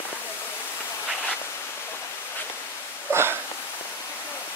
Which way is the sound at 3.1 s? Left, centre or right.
Right.